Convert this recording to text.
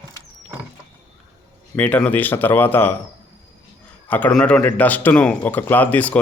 మీటర్ను తీసిన తర్వాత అక్కడ ఉన్నటువంటి డస్ట్ను ఒక క్లాత్ తీసుకొని.